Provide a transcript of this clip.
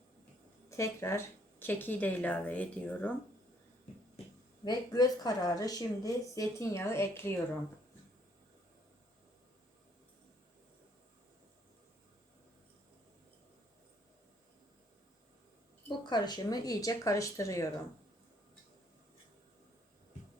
Tekrar keki de ilave ediyorum. Ve göz kararı şimdi zeytinyağı ekliyorum. Bu karışımı iyice karıştırıyorum.